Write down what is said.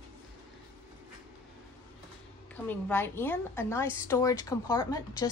Coming right in, a nice storage compartment just